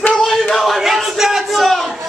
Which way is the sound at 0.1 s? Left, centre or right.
Centre.